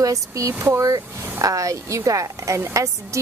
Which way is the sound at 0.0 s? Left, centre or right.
Right.